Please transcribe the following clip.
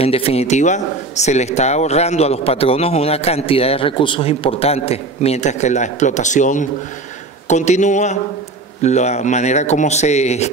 En definitiva, se le está ahorrando a los patronos una cantidad de recursos importantes, mientras que la explotación continúa, la manera como se